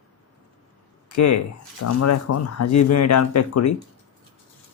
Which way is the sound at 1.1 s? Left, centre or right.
Left.